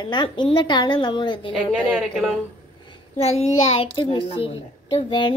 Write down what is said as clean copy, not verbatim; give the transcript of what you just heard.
എന്നിട്ടാണ് നമ്മൾ എങ്ങനെ അരക്കണം? നല്ലതായിട്ട് മിക്സിയിലിട്ട്.